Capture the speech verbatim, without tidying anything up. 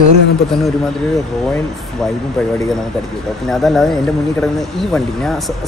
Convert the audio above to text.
കയറി വന്നപ്പോൾ തന്നെ ഒരുമാതിരി ഒരു റോയൽ വൈബും പരിപാടിയൊക്കെ നമുക്ക് അടിക്കും കേട്ടോ. പിന്നെ അതല്ലാതെ എന്റെ മുന്നിൽ കിടക്കുന്ന ഈ വണ്ടി ഞാൻ.